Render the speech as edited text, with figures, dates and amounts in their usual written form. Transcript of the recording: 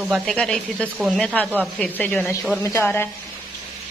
बातें कर रही थी तो सुकून में था, तो अब फिर से जो है ना शोर मचा रहा है।